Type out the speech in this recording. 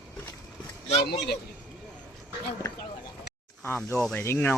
મૂકી દે. આમ જો ભાઈ, રીંગણા.